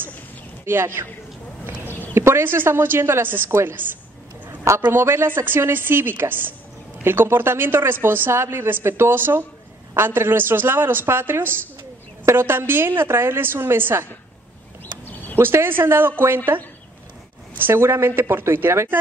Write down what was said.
Diario. Y por eso estamos yendo a las escuelas, a promover las acciones cívicas, el comportamiento responsable y respetuoso ante nuestros lábaros patrios, pero también a traerles un mensaje. Ustedes se han dado cuenta, seguramente por Twitter. A ver,